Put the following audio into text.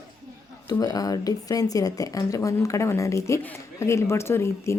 ತುಂಬ ಡಿಫ್ರೆನ್ಸ್ ಇರುತ್ತೆ. ಅಂದರೆ ಒಂದೊಂದು ಕಡೆ ಒಂದೊಂದು ರೀತಿ. ಹಾಗೆ ಇಲ್ಲಿ ಬಡಿಸೋ ರೀತಿ.